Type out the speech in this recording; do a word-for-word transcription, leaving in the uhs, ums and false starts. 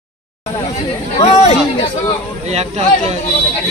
একটা হচ্ছে।